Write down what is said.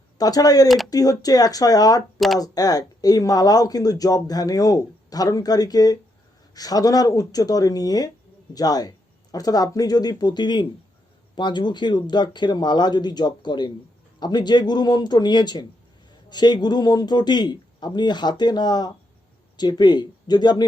তাছাড়া এর একটি হচ্ছে 108 + 1, এই মালাও কিন্তু জপ ধ্যানেও ধারণকারীকে সাধনার উচ্চতরে নিয়ে যায়। অর্থাৎ আপনি যদি প্রতিদিন পাঁচমুখী রুদ্রাক্ষের মালা যদি জপ করেন, আপনি যে গুরুমন্ত্র নিয়েছেন সেই গুরুমন্ত্রটি আপনি হাতে না চেপে যদি আপনি